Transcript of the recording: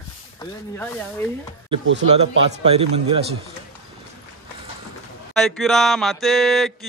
पोचलो आता पाच पायरी मंदिराशी. एकविरा माते की.